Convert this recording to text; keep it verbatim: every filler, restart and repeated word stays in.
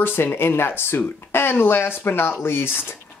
Person in that suit. And last but not least,